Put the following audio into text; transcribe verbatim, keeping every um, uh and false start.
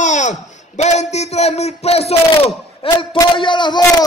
veintitrés mil pesos. El pollo a las dos.